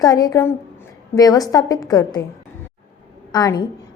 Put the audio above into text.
कार्यक्रम व्यवस्थापित करते आणि.